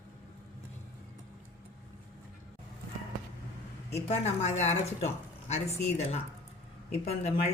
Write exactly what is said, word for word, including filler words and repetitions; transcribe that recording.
இப்போ நம்ம அதை அரைச்சிட்டோம், அரிசி இதெல்லாம். இப்போ இந்த மல்.